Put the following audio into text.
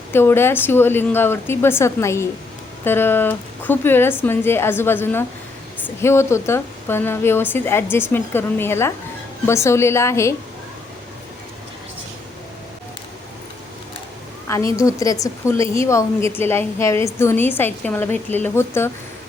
तेवढ्या शिवलिंगावरती बसत नाही आहे. तर खूप वेळेस म्हणजे आजूबाजूनं हे होत होतं, पण व्यवस्थित ॲडजस्टमेंट करून मी ह्याला बसवलेलं आहे. आणि धोत्र्याचं फुलंही वाहून घेतलेलं आहे. ह्यावेळेस दोन्ही साहित्य मला भेटलेलं होतं.